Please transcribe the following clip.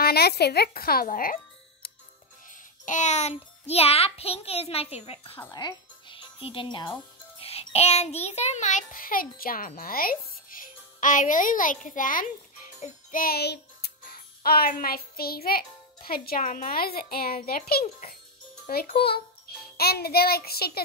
Anna's favorite color. And yeah, pink is my favorite color, if you didn't know. And these are my pajamas. I really like them. They are my favorite pajamas, and they're pink. Really cool. And they're like shaped as